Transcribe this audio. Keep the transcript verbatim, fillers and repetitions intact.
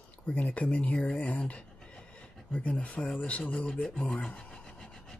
We're gonna come in here and we're gonna file this a little bit more.